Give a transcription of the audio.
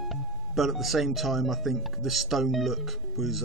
But at the same time, I think the stone look was